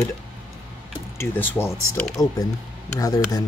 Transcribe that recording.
Do this while it's still open rather than